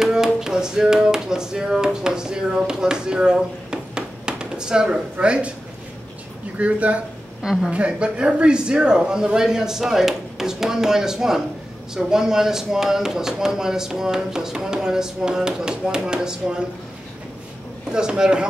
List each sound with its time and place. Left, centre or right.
0.0 s music: centre
3.7 s a sound: centre
5.1 s speech: right
6.6 s speech: right
7.4 s speech: centre
7.7 s speech: right
17.9 s speech: centre